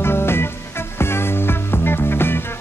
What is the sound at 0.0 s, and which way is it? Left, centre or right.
Music, left.